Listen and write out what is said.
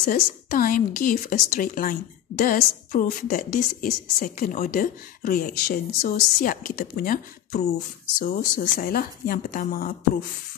Time give a straight line. Thus prove that this is second order reaction. So siap kita punya proof. So selesailah yang pertama proof.